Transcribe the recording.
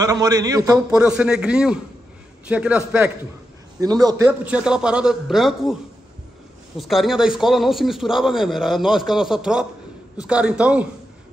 Era moreninho. Então, por eu ser negrinho, tinha aquele aspecto. E no meu tempo tinha aquela parada branco, os carinha da escola não se misturavam mesmo, era nós com a nossa tropa. Os caras, então,